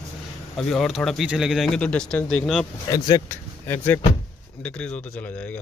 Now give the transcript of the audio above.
अभी और थोड़ा पीछे लेके जाएंगे तो डिस्टेंस देखना आप, एग्जैक्ट डिक्रीज होता चला जाएगा।